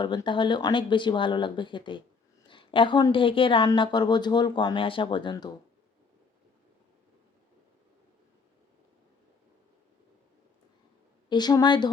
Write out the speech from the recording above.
করবেন, তাহলে অনেক বেশি ভালো লাগবে খেতে। এখন ঢেকে রান্না করব ঝোল কমে আসা পর্যন্ত। এ সময়।